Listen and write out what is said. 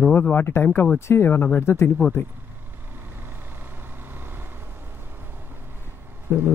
రోజు వాటి టైంకి వచ్చి ఏమన్నా పెడితే తినిపోతాయి. చలో.